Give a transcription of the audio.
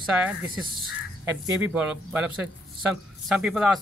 This is a baby Balapoxy. Some people ask.